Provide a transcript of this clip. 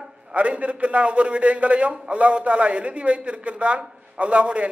அறிந்திருக்கின்றான் ஒவ்வொரு விடயங்களையும் அல்லாஹு தாலா எழுதி வைத்திருக்கின்றான். அல்லாஹுடைய